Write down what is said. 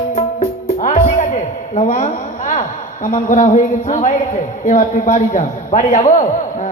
হ্যাঁ, ঠিক আছে। লবা। হ্যাঁ। কামান করা হয়ে গেছে। হ্যাঁ, হয়ে গেছে। এবার তুই বাড়ি যা। বাড়ি যাবো। হ্যাঁ।